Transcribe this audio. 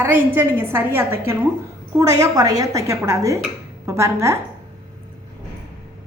அரை இன்ச்சை நீங்கள் சரியாக தைக்கணும், கூடையோ குறையோ தைக்கக்கூடாது. இப்போ பாருங்கள்.